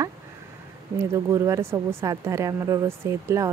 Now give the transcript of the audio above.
ଯେହେତୁ ଗୁରୁବାର, ସବୁ ସାଧାରେ ଆମର ରୋଷେଇ ହେଇଥିଲା।